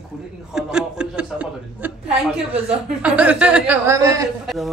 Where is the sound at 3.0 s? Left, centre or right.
Centre.